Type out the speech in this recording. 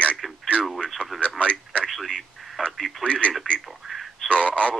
I can do and something that might actually be pleasing to people. So all